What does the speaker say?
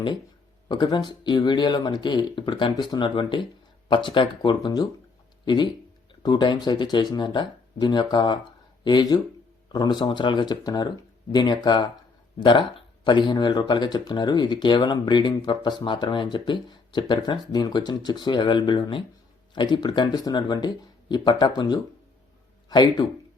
Okay friends, ఈ వీడియోలో మనకి ఇప్పుడు కనిపిస్తున్నటువంటి పచ్చకాకి కోడిపుంజు ఇది 2 టైమ్స్ అయితే చేసిందంట. దీని యొక్క ఏజు 2 సంవత్సరాలుగా చెప్తున్నారు. దీని యొక్క ధర 15,000 రూపాయలుగా చెప్తున్నారు. ఇది కేవలం బ్రీడింగ్ పర్పస్ మాత్రమే అని చెప్పారు ఫ్రెండ్స్. దీనికి వచ్చిన చిక్స్ అవైలబుల్ ఉన్నాయి. అయితే ఇప్పుడు కనిపిస్తున్నటువంటి ఈ పట్టాపుంజు హైటు